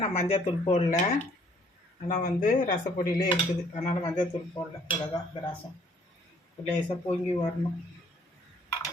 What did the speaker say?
நான் மஞ்சத்தூள் போடல, ஆனால் வந்து ரசப்பொடியிலே இருக்குது, அதனால் மஞ்சத்தூள் போடல. இவ்வளோதான் இந்த ரசம். லேசாக பொங்கி வரணும்.